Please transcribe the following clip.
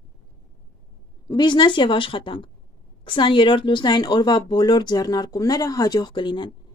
Բիզնես և աշխատանք։ 20-րդ լուսնային օրվա բոլոր ձեռնարկումները հաջող կլինեն։